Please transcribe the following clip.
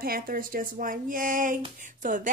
Panthers just won. Yay! So